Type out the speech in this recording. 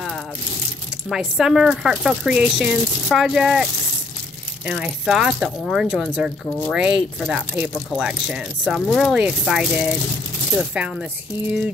My summer Heartfelt Creations projects. And I thought the orange ones are great for that paper collection. So I'm really excited to have found this huge